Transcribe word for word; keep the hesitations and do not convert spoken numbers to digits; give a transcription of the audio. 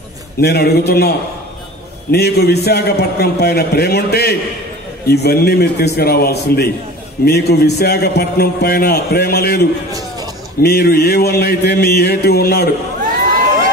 నేను అడుగుతున్నా, నీకు విశాఖపట్నం పైన ప్రేముంటే ఇవన్నీ మీరు తీసుకురావాల్సింది. మీకు విశాఖపట్నం పైన ప్రేమ లేదు. మీరు ఏ వన్ అయితే మీ ఏ టూ ఉన్నాడు.